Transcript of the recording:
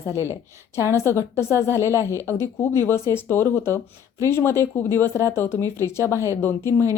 झालेलं आहे. छान असं घट्टसर झालेलं आहे. अगदी खूप दिवस हे स्टोअर होतं, फ्रीजमध्ये खूप दिवस राहतं. तुम्ही फ्रीजच्या बाहेर 2-3 महिने.